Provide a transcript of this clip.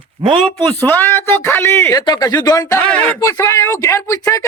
હું પૂછવા આવ્યો તો ખાલી. એ તો કશું જાણતા નહીં. પૂછવા એવું ઘેર પૂછશે.